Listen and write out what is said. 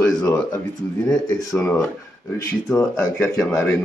Preso abitudine e sono riuscito anche a chiamare.